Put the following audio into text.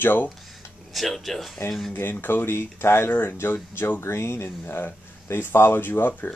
Joe. And Cody Tyler and Joe Green, and they followed you up here.